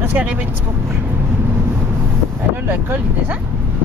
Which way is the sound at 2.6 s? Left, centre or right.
Right.